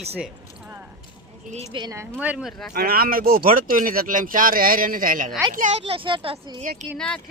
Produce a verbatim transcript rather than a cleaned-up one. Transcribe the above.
છે. હા, એટલે ઈ બેન આ મર મર રાખે. અને આમે બહુ ભળતું નથી, એટલે એમ ચારે હારે નથી હાલ્યા જતા. એટલે એટલે સેટા છે એકી ના.